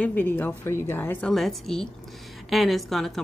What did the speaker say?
Video for you guys, so let's eat. And it's going to